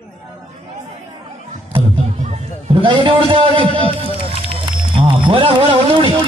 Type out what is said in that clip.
ഒരു കൈയ്യടി കൊടുത്താ. ആ പോരാ പോരാ, ഒന്നുകൂടി.